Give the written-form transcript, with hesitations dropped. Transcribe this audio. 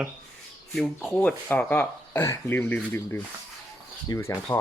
เร็วโคตรอ๋อก็ ลืมลืมลืมลืม อยู่เสียงท่อ